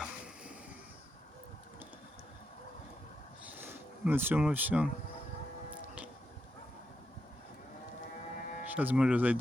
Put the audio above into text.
На цьому все. Зараз, може, зайду.